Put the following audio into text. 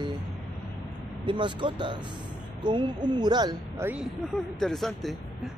De mascotas, con un mural ahí, interesante.